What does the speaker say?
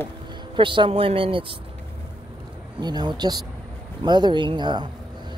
For some women, it's, you know, just mothering.